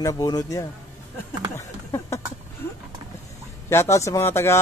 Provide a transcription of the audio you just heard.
Nabunot niya. Shout out sa mga taga